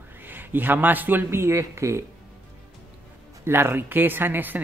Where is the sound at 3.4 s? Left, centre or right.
Right.